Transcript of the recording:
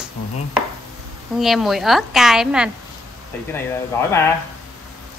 Nghe mùi ớt cay em anh. Thì cái này là gỏi mà.